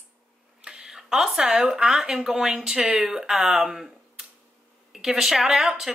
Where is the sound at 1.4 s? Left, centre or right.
Right.